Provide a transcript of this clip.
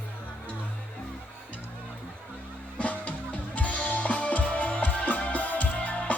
(no speech)